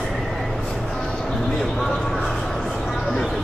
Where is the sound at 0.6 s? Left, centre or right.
Centre.